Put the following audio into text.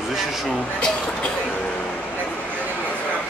آموزششون.